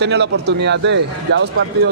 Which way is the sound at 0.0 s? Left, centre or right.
Right.